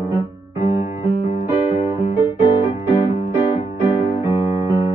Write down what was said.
(no speech)